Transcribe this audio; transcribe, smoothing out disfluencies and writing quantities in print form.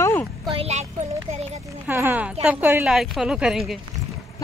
कोई like follow करेगा तो हाँ, तब कोई लाइक फॉलो करेंगे।